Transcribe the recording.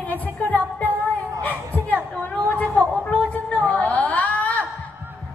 ยังไงฉันก็รับได้ ฉันอยากดูลูกฉันขออุ้มลูกฉันหน่อย เออ